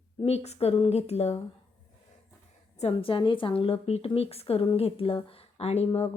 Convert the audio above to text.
Mix करून घेतलं. चमच्याने चांगलं पीठ मिक्स करून घेतलं आणि मग.